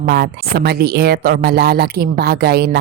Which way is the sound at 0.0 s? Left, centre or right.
Right.